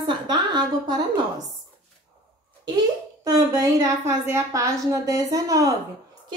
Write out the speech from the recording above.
Da água para nós. E também irá fazer a página 19, que